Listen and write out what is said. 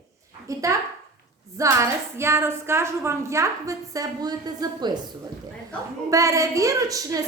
І так, зараз я розкажу вам, як ви це будете записувати. Перевірочне.